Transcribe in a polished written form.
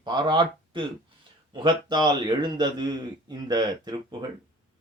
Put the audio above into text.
பாராட்டு முகத்தால் எழுந்தது இந்த திருப்புகழ்.